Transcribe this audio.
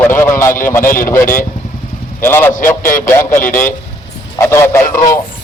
ಒಡವೆಗಳನ್ನಾಗ್ಲಿ ಮನೇಲಿ ಇಡಬೇಡಿ. ಎಲ್ಲ ಸೇಫ್ಟಿ ಬ್ಯಾಂಕಲ್ಲಿ ಇಡಿ. ಅಥವಾ ಕಳ್ಳರು.